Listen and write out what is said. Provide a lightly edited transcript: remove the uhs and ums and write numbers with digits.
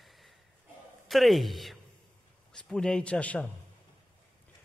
3. Spune aici așa.